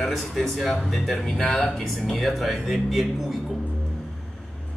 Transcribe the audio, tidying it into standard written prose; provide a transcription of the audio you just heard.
Resistencia determinada que se mide a través de pie cúbico.